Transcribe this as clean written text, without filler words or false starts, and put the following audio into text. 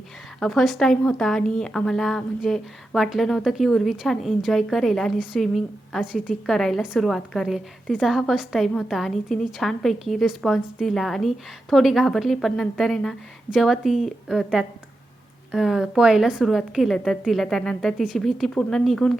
First time होता आणि आम्हाला म्हणजे वाटलं नव्हतं की उर्वी छान एन्जॉय करेल आणि स्विमिंग अशी ती करायला सुरुवात करेल. तिचा हा फर्स्ट टाईम होता आणि तिने छानपैकी रिस्पॉन्स दिला आणि थोडी घाबरली, पण नंतर आहे ना जेव्हा ती त्यात पोहायला सुरुवात केलं तर तिला त्यानंतर तिची भीती पूर्ण निघून.